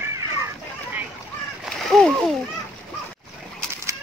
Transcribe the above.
Oh.